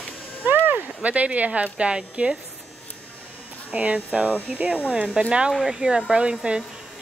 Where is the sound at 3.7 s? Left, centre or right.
Right.